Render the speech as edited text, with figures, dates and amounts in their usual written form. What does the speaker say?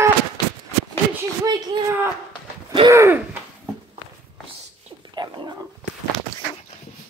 She's waking up. Stupid.